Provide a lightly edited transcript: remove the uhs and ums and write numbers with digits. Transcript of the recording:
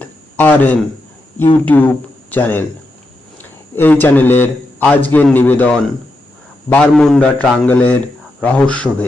RM YouTube channel. এই চ্যানেলের আজকের নিবেদন বারমুডা ট্রায়াঙ্গেলের রহস্যভেদ।